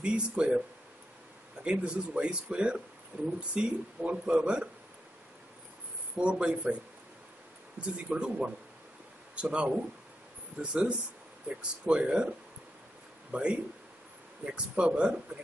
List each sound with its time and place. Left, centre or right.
0.0 s speech: centre
1.6 s speech: centre
6.1 s speech: centre
7.8 s speech: centre
13.3 s speech: centre
14.8 s speech: centre